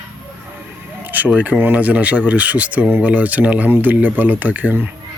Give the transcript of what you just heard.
সবাই কেমন আছেন? আশা করি সুস্থ এবং ভালো আছেন। আলহামদুলিল্লাহ ভালো থাকেন।